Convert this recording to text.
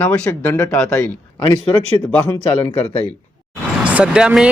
अनावश्यक दंड टाळता येईल आणि सुरक्षित वाहन चालन करता येईल. सध्या मी.